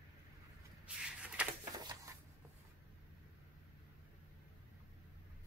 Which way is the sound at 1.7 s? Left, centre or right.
Centre.